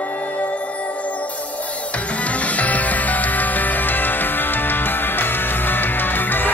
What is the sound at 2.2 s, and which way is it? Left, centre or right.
Music, left.